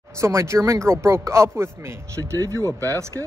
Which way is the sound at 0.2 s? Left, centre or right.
Right.